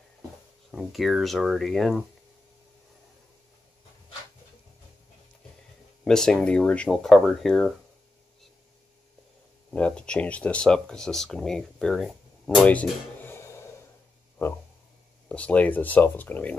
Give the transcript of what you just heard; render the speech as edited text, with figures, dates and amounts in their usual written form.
Some gears already in. Missing the original cover here. I have to change this up because this is going to be very noisy. Well, this lathe itself is going to be